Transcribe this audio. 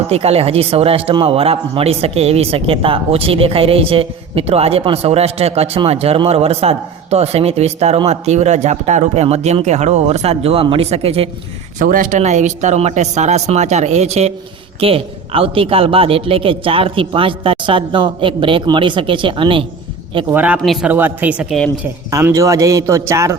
આવતીકાલે હજી સૌરાષ્ટ્રમાં વરાપ મળી શકે એવી શક્યતા ઓછી દેખાઈ રહી છે. મિત્રો, આજે પણ સૌરાષ્ટ્ર કચ્છમાં ઝરમર વરસાદ તો સીમિત વિસ્તારોમાં તીવ્ર ઝાપટા રૂપે મધ્યમ કે હળવો વરસાદ જોવા મળી શકે છે. સૌરાષ્ટ્રના એ વિસ્તારો માટે સારા સમાચાર એ છે કે આવતીકાલ બાદ એટલે કે 4થી 5 વરસાદનો એક બ્રેક મળી શકે છે અને એક વરાપની શરૂઆત થઈ શકે એમ છે. આમ જોવા જઈએ તો 4